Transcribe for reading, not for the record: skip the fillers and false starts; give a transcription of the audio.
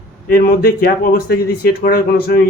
এর মধ্যে ক্যাপ অবস্থায় যদি সেট করা হয় কোনো সময়।